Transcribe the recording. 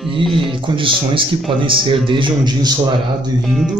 E condições que podem ser desde um dia ensolarado e lindo.